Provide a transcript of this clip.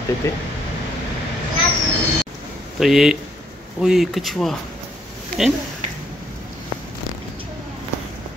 थे। तो ये वही कछुआ है।